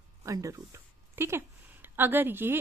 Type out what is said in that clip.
under root. ठीक है, अगर ये